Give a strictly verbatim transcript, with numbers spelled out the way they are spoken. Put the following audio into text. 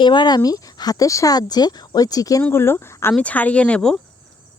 এবার আমি হাতের সাহায্যে ওই চিকেনগুলো আমি ছাড়িয়ে নেব।